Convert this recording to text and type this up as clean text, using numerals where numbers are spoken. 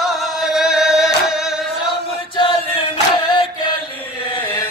शाम चलने के लिए।